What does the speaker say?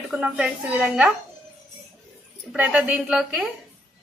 పెట్టుకున్నాం ఫ్రెండ్స్ ఈ విధంగా. ఇప్పుడైతే దీంట్లోకి